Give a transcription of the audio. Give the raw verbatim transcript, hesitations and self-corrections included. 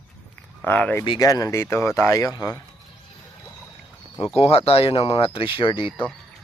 Mga kaibigan, nandito ho tayo. Ha? Kukuha tayo ng mga treasure dito.